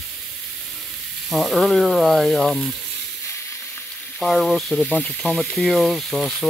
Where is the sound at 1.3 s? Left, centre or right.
Centre.